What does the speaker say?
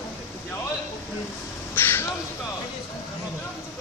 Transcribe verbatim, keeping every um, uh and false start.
Jawohl.